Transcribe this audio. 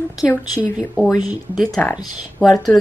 Que eu tive hoje de tarde. O Arthur